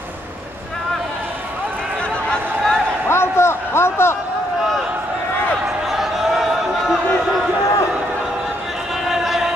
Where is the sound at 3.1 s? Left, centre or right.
Left.